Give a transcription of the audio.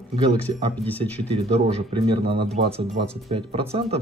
Galaxy A54 дороже примерно на 20-25%.